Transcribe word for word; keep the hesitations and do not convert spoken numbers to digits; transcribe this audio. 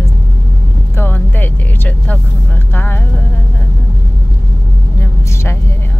Tôi để chỉ sợ tao không là cá nhưng mà sai.